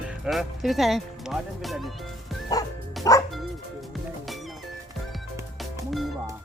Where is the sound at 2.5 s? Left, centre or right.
Centre.